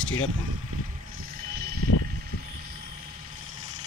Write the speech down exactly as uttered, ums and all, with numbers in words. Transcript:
Stirrup.